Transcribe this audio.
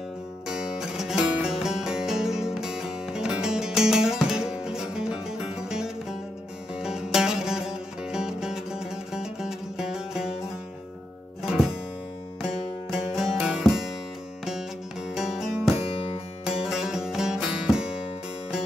(no speech)